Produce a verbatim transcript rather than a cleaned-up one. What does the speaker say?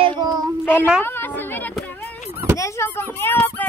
Se más. Vamos a subir otra vez. Nelson con miedo, pero.